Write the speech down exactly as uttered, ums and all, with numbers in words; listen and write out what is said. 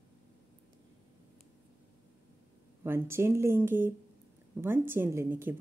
One chain लेंगे। One chain लेने के